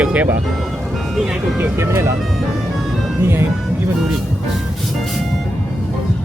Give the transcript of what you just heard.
ยวเคฟเหรอ นี่ไงโตเกียวเคฟไม่ใช่เหรอ นี่ไง พี่มาดูดิ